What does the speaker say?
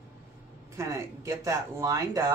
Kind of get that lined up.